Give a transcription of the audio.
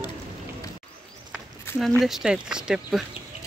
ನಂದೆಷ್ಟಾಯ್ತು step?